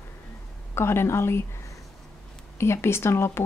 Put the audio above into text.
Kahden ali ja piston lopussa.